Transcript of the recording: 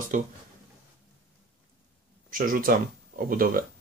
Prostu przerzucam obudowę.